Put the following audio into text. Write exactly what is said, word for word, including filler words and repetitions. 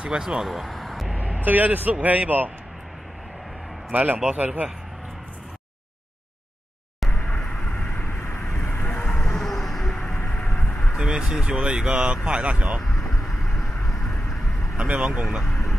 七块四毛多。这边是十五块钱一包，买了两包三十块。这边新修的一个跨海大桥，还没完工呢。